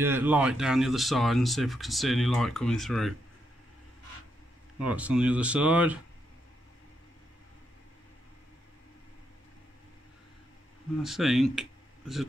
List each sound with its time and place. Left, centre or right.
0.0 s speech: centre
4.7 s speech: centre
11.0 s speech: centre